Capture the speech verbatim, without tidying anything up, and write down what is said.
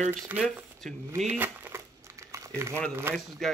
Eric Smith, to me, is one of the nicest guys.